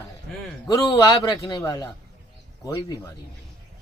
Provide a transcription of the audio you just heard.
है। गुरु आप रखने वाला, कोई बीमारी नहीं।